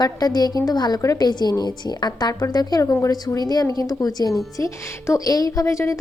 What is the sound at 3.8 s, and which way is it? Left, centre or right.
Speech, left.